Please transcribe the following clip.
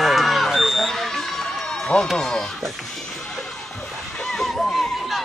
Hotovo.